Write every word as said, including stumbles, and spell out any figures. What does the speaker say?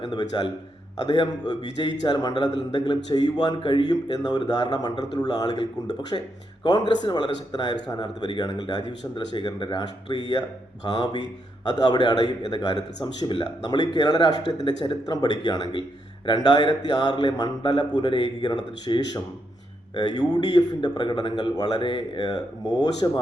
എന്ന് വെച്ചാൽ അദ്ദേഹം വിജയിച്ചാൽ മണ്ഡലത്തിൽ എന്തെങ്കിലും ചെയ്യുവാൻ കഴിയും എന്ന ഒരു ധാരണ മണ്ഡലത്തിലുള്ള ആളുകൾക്കുണ്ട്. പക്ഷേ കോൺഗ്രസിന് വളരെ ശക്തനായ ഒരു സ്ഥാനാർത്ഥി വരികയാണെങ്കിൽ രാജീവ് ചന്ദ്രശേഖരന്റെ രാഷ്ട്രീയ ഭാവി അത് അവിടെ അടയും എന്ന കാര്യത്തിൽ സംശയമില്ല. നമ്മൾ ഈ കേരള രാഷ്ട്രീയത്തിന്റെ ചരിത്രം പഠിക്കുകയാണെങ്കിൽ രണ്ടായിരത്തി ആറിലെ മണ്ഡല പുനരേകീകരണത്തിന് ശേഷം യു ഡി എഫിന്റെ പ്രകടനങ്ങൾ വളരെ മോശമായി.